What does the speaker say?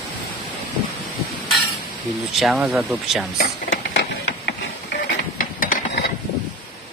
Yulduzchamiz va do'ppichamiz.